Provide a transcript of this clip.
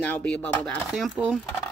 That'll be a bubble bath sample.